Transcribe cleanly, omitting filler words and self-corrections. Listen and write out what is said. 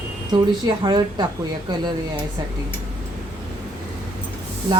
थोडीशी हळद टाकूया कलर यायसाठी.